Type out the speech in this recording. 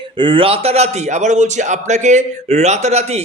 রাতারাতি, আবার বলছি, আপনাকে রাতারাতি।